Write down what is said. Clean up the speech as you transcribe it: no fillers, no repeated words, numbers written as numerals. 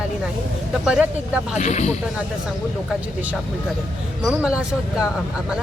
नाही तर परत एकदा भाजप खोटं नाटं सांगून लोकांची दिशाभूल करेल. म्हणून मला.